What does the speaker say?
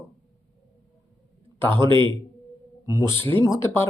তাহলে মুসলিম হতে পারবে?